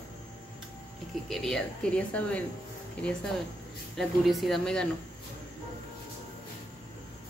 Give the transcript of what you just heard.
Es que quería saber. La curiosidad me ganó.